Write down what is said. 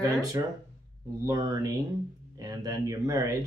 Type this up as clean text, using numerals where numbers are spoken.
Adventure, learning, and then your marriage.